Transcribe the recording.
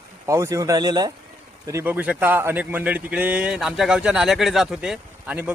पाऊस येऊन राहिलेला आहे. तरी बघू शकता, अनेक मंडळी तिकडे आमच्या गावच्या नाल्याकडे जात होते आणि.